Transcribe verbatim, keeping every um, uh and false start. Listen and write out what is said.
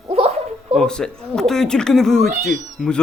О, все. Ух ти, тільки не вилеті. Ми